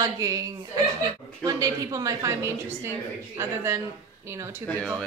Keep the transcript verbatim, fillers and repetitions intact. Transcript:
Hugging. One day people might find me interesting, other than, you know, two people.